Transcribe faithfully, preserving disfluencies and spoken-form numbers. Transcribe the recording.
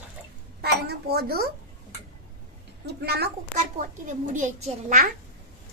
பாருங்க, போதும். இப்போ நம்ம குக்கர் போட்டு இதை மூடி வச்சிடலாம்.